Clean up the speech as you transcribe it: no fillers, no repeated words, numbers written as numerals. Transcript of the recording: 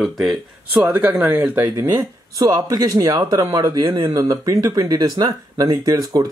So ಅದಕ್ಕಾಗಿ ನಾನು ಹೇಳ್ತಾ ಇದ್ದೀನಿ. ಸೊ ಅಪ್ಲಿಕೇಶನ್ ಯಾವ ತರ ಮಾಡೋದು ಏನು ಅನ್ನೋದನ್ನ pin to pin details ನ ನನಗೆ ತಿಳಿಸ್ಕೊಡ್ತೀನಿ.